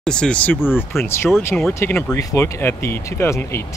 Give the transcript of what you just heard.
This is Subaru of Prince George, and we're taking a brief look at the 2018